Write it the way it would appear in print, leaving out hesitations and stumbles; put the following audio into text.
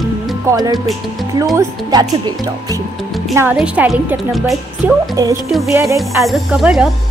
collar bit close, that's a great option. Now the styling tip number 2 is to wear it as a cover up.